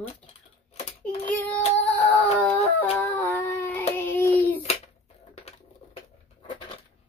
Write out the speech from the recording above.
Guys!